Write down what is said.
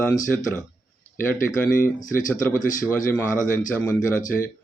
क्षेत्र या ठिकाणी श्री छत्रपती शिवाजी महाराज यांच्या मंदिराचे.